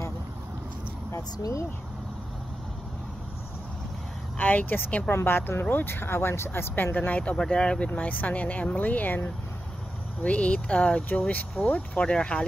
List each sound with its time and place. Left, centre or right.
1.1 s speech: left
4.4 s speech: left
5.1 s speech: left
7.3 s speech: centre
7.9 s speech: left